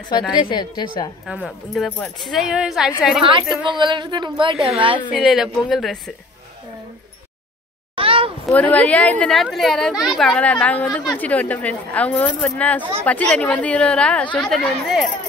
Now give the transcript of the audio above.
ஆமா, இங்கதான் போ. சாரி சாரி, மாட்டு பொங்கல் பர்த்டேவா? இல்ல இல்ல, பொங்கல் ட்ரெஸ். ஒரு வழியா இந்த நேரத்துல யாராவது குளிப்பாங்களா? நாங்க வந்து குளிச்சுட்டு வந்துட்டோம் ஃப்ரெண்ட்ஸ். அவங்க வந்து பாத்தீங்கன்னா பச்சை தண்ணி வந்து 20 ரூபா, சுடு தண்ணி வந்து.